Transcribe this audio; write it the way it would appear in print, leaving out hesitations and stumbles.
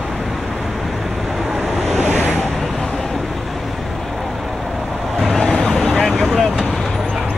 แจ้งยกเลิก